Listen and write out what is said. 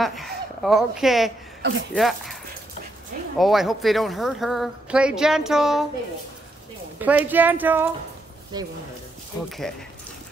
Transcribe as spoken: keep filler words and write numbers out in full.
Okay. Okay. Yeah. Oh, I hope they don't hurt her. Play gentle. They won't. They won't. Play gentle. They won't hurt her. Okay.